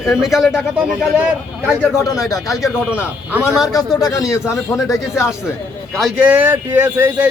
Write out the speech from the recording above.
মিকালের টাকা তো মিকালের কালকের ঘটনা, এটা কালকের ঘটনা। আমার মার কাছ থেকেও টাকা নিয়েছে, আমি ফোনে ডেকেছি, আসছে। কালকে TSH।